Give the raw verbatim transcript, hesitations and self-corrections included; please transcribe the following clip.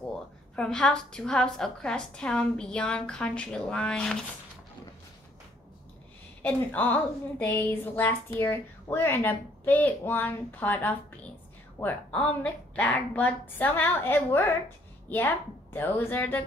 From house to house, across town, beyond country lines. In olden days last year, we were in a big one pot of beans. Were all mixed bag, but somehow it worked. Yep, those are the